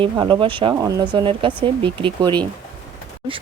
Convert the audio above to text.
ভালোবাসা অন্যজনের কাছে বিক্রি করি।